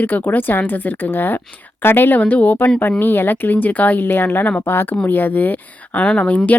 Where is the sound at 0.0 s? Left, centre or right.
Left.